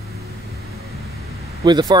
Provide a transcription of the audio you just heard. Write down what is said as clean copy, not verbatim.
With the far